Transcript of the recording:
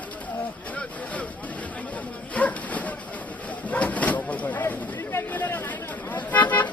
లోపలికి.